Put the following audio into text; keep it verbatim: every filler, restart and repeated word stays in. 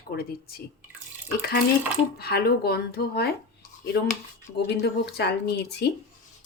করে দিচ্ছি। এখানে খুব ভালো গন্ধ হয় এরম গোবিন্দভোগ চাল নিয়েছি।